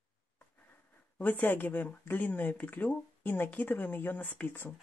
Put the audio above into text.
Вытягиваем длинную петлю и накидываем ее на спицу.